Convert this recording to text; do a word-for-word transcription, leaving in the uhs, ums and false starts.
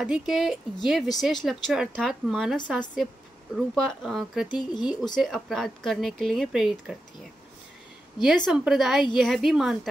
के ये विशेष लक्षण अर्थात मानव साहस्य रूपाकृति ही उसे अपराध करने के लिए प्रेरित करती है। यह संप्रदाय यह भी मानता।